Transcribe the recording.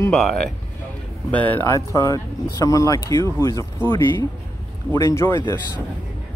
Mumbai. But I thought someone like you who is a foodie would enjoy this.